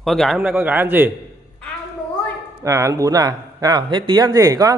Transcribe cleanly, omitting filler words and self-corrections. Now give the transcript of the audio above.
Con gái hôm nay con gái ăn gì? Ăn bún. À, ăn bún à? Nào, thế tí ăn gì con?